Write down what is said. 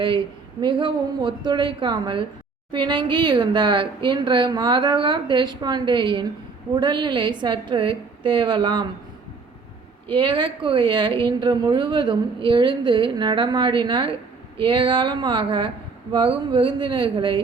மிகவும் ஒத்துழைக்காமல் பிணங்கியிருந்தார். இன்று மாதவ்ராவ் தேஷ்பாண்டேயின் உடல்நிலை சற்றுத் தேவலாம். ஏறக்குறைய இன்று முழுவதும் எழுந்து நடமாடினார். ஏராளமாக வரும் விருந்தினர்களை.